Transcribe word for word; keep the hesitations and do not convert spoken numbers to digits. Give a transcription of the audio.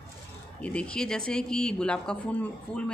ये देखिए जैसे कि गुलाब का फूल फूल।